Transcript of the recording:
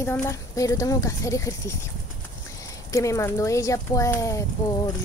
Ido a andar, pero tengo que hacer ejercicio que me mandó ella pues por.